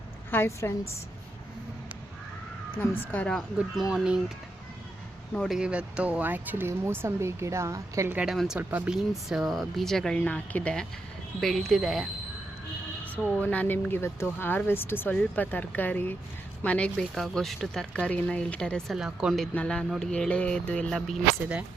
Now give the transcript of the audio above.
Hi friends, ನಮಸ್ಕಾರ, good morning. ನೋಡಿ, ಇವತ್ತು ಆ್ಯಕ್ಚುಲಿ ಮೂಸಂಬಿ ಗಿಡ ಕೆಳಗಡೆ ಒಂದು ಸ್ವಲ್ಪ ಬೀನ್ಸ್ ಬೀಜಗಳನ್ನ ಹಾಕಿದೆ, ಬೆಳೆದಿದೆ. ಸೊ ನಾನು ನಿಮ್ಗೆ ಇವತ್ತು ಹಾರ್ವೆಸ್ಟ್ ಸ್ವಲ್ಪ ತರಕಾರಿ, ಮನೆಗೆ ಬೇಕಾಗೋಷ್ಟು ತರಕಾರಿನ ಇಲ್ಲಿ ಟೆರೆಸಲ್ಲಿ ಹಾಕ್ಕೊಂಡಿದ್ನಲ್ಲ, ನೋಡಿ, ಎಳೆದು ಎಲ್ಲ ಬೀನ್ಸ್ ಇದೆ.